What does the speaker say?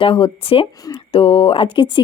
হচ্ছে। তো আজকে।